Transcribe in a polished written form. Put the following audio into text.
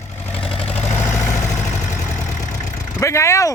เป็นไงเอ้า